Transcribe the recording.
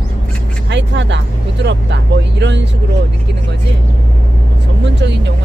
타이트하다, 부드럽다, 뭐 이런 식으로 느끼는 거지 전문적인 용어.